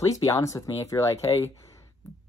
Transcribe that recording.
Please be honest with me if you're like, hey,